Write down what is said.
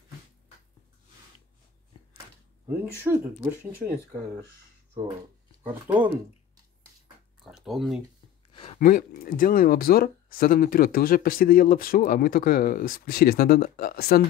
Ну ничего, тут больше ничего не скажешь. Что, картон? Картонный. Мы делаем обзор задом наперед. Ты уже почти доел лапшу, а мы только включились. Надо.